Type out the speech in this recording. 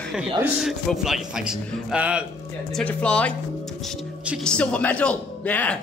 We'll fly your face. 200 fly, cheeky silver medal. Yeah.